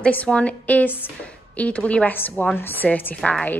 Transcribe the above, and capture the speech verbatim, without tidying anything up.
This one is E W S one certified.